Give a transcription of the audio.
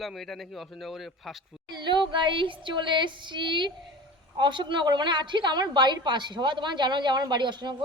এটা নাকি অশোকনগরের first. Hello guys, চলে এসেছি অশোকনগর, মানে ঠিক আমার বাড়ির পাশে। সবাই তোমার জানো যে আমার বাড়ি অশোকনগর।